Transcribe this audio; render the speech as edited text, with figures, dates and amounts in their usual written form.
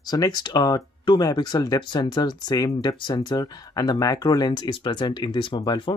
So next, 2 megapixel depth sensor, same depth sensor, and the macro lens is present in this mobile phone.